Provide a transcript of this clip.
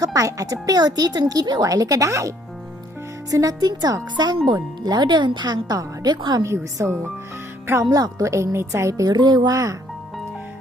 เข้าไปอาจจะเปรี้ยวจี๊ดจนกินไม่ไหวเลยก็ได้ สุนัขจิ้งจอกแซงบ่นแล้วเดินทางต่อด้วยความหิวโซ พร้อมหลอกตัวเองในใจไปเรื่อยว่า